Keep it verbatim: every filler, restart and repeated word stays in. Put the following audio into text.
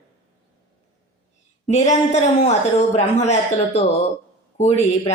నిరంతరము అతడు బ్రహ్మవేత్తలతో కూడి.